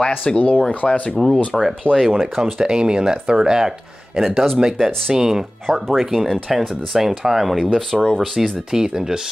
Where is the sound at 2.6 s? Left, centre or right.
Right.